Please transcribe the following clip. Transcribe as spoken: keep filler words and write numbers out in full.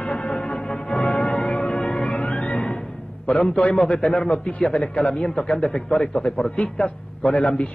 Pronto hemos de tener noticias del escalamiento que han de efectuar estos deportistas con el ambicioso.